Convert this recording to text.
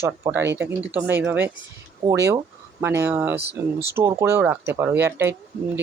চটপট। আর এটা কিন্তু তোমরা এইভাবে করেও মানে স্টোর করেও রাখতে পারো, এয়ারটাইট।